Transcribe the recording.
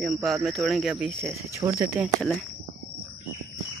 हम बाद में तोड़ेंगे, अभी इसे ऐसे छोड़ देते हैं। चलें।